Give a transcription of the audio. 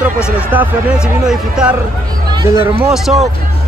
Pues el staff también se vino a disfrutar de lo hermoso.